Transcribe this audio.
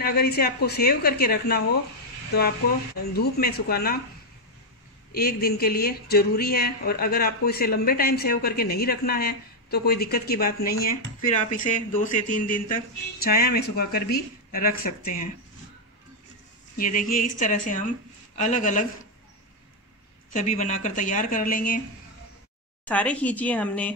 अगर इसे आपको सेव करके रखना हो तो आपको धूप में सुखाना एक दिन के लिए ज़रूरी है, और अगर आपको इसे लंबे टाइम सेव करके नहीं रखना है तो कोई दिक्कत की बात नहीं है, फिर आप इसे 2 से 3 दिन तक छाया में सुखाकर भी रख सकते हैं। ये देखिए, इस तरह से हम अलग अलग सभी बनाकर तैयार कर लेंगे। सारे खींचिए हमने।